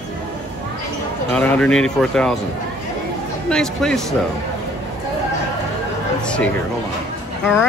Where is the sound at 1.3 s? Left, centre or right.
Centre.